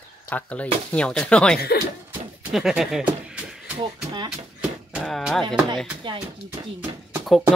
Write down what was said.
ผักก็เลยอยากเหี่ยวจักหน่อย หกนะ พี่น้องเอ้ย ใจจริง ๆ ครก